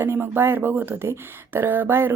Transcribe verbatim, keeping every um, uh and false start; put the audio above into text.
आणि मग बाहेर बघत होते, तर बाहेर.